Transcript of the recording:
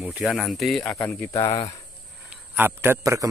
Kemudian nanti akan kita update perkembangan.